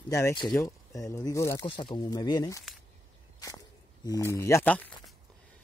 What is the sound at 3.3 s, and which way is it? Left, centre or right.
Walk, centre.